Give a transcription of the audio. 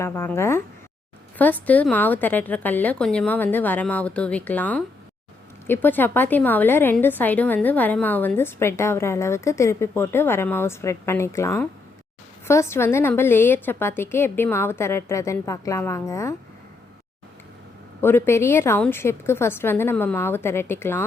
வாங்க. ஃபர்ஸ்ட்டு மாவு திரட்டுற கல்லில் கொஞ்சமாக வந்து வரமாவு தூவிக்கலாம். இப்போ சப்பாத்தி மாவில் ரெண்டு சைடும் வந்து வரமாவு வந்து ஸ்ப்ரெட் ஆகிற அளவுக்கு திருப்பி போட்டு வரமாவு ஸ்ப்ரெட் பண்ணிக்கலாம். ஃபர்ஸ்ட் வந்து நம்ம லேயர் சப்பாத்திக்கு எப்படி மாவு திரட்டுறதுன்னு பார்க்கலாம் வாங்க. ஒரு பெரிய ரவுண்ட் ஷேப்க்கு ஃபர்ஸ்ட் வந்து நம்ம மாவு திரட்டிக்கலாம்.